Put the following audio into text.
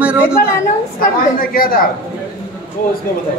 एक बार अनाउंस कर दे। क्या था वो उसको बताओ।